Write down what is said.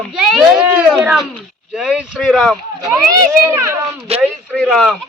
Jai Sriram. Jai Sriram. Jai Sriram.